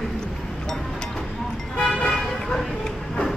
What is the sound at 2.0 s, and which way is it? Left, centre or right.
Vehicle, centre.